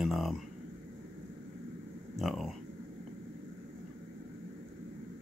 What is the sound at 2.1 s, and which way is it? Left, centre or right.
Speech, centre.